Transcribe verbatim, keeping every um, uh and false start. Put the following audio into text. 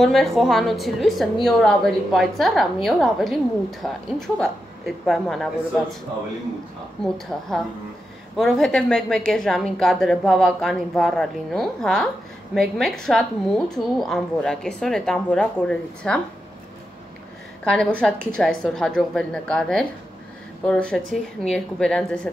Որ մեր խոհանոցի լույսը մի օր ավելի պայծառ է, մի օր ավելի մութ է։ Ինչով է այդ պայմանավորված։ Այսօր ավելի մութ է։ Մութ է, հա։ Որովհետև մեկ-մեկ է ժամին կադրը բավականին վառ է լինում, հա, մեկ-մեկ շատ մութ ու անորակ։ Այսօր այդ անորակ օրերից է։ Քանի որ շատ քիչ է այսօր հաջողվել նկարել, որոշեցի մի երկու բերան ձեզ հետ։